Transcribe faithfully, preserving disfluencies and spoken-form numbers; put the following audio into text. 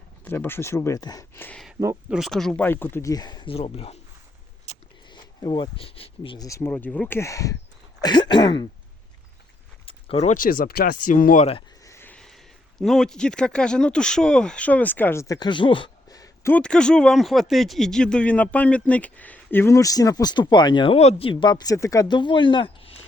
Треба щось робити. Ну, розкажу байку, тоді зроблю. От, вже засмородів руки. Коротше, запчасті в море. Ну, тітка каже: "Ну то що, що ви скажете?" Кажу, тут, кажу, вам хватить і дідові на пам'ятник, і внучці на поступання. От бабця така довольна.